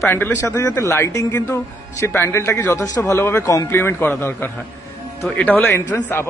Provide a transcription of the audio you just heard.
প্যান্ডেলের সাথে সাথে লাইটিং কিন্তু সেই প্যান্ডেলটাকে যথেষ্ট ভালোভাবে কমপ্লিমেন্ট করা দরকার হয়। তো এটা হলো এন্ট্রান্স।